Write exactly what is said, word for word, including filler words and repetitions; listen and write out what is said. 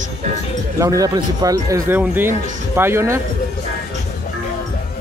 La unidad principal es de un D I N Pioneer.